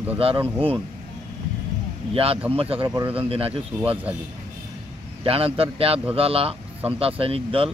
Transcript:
ध्वजारोहण होऊन या धम्मचक्र परिवर्तन दिनाची सुरुवात झाली. त्यानंतर त्या ध्वजाला समता सैनिक दल.